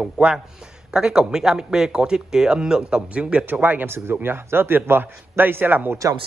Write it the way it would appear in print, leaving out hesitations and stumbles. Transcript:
Cổng quang. Các cái cổng mic A, mic B có thiết kế âm lượng tổng riêng biệt cho các bác anh em sử dụng nhá. Rất là tuyệt vời. Đây sẽ là một trong.